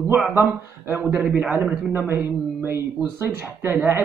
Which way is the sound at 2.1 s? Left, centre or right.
Right.